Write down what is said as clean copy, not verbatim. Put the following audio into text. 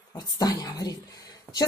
Отстань, говорит. Сейчас.